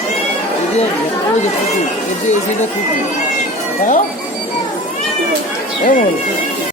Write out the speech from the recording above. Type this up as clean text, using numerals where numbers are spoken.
ওই যে কুকুর, এই যে কুকুর। হ্যাঁ।